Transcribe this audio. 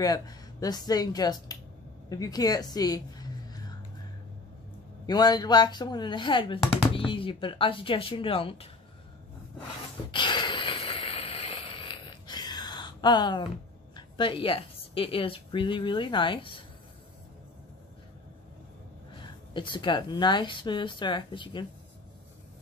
Grip. This thing just, if you can't see, you wanted to whack someone in the head with it, it'd be easy, but I suggest you don't. But yes, it is really, really nice. It's got a nice smooth surface. You can